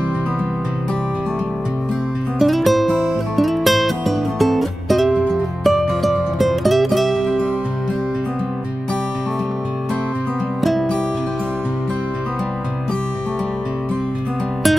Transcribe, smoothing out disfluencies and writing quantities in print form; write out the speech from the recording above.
(no speech)